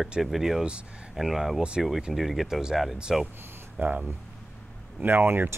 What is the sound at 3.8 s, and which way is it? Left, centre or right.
Speech, right.